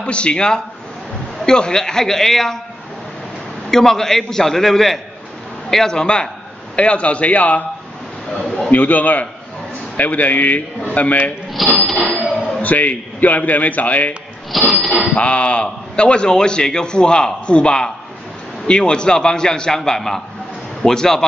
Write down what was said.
不行啊，又还有个 A 啊，又冒个 A 不晓得对不对？A 要怎么办？A 要找谁要啊？牛顿2，F 等于 ma，所以用 F 等于 ma 找 A。好，那为什么我写一个负号-8？因为我知道方向相反嘛，我知道方。